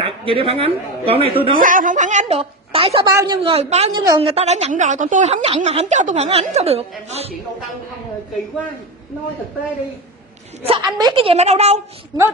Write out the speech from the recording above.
Chị đi phản ánh. Còn này tôi nói. Sao không phản ánh được? Tại sao bao nhiêu người ta đã nhận rồi, còn tôi không nhận mà không cho tôi phản ánh sao được? Em nói chuyện đâu đâu không kỳ quá, nói thực tế đi. Sao anh biết cái gì mà đâu đâu?